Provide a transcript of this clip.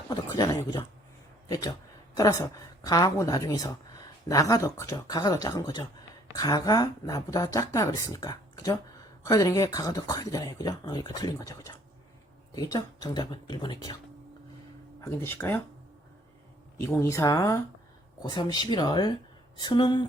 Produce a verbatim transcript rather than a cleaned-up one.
더 크잖아요. 그죠? 됐죠? 따라서 가하고 나 중에서 나가 더 크죠. 가가 더 작은 거죠. 가가 나보다 작다 그랬으니까. 그죠? 커야 되는 게 가가 더 커야 되잖아요. 그죠? 어, 그러니까 틀린 거죠. 그죠? 되겠죠? 정답은 일 번의 기역. 확인되실까요? 이공이사 고삼 십일월 수능.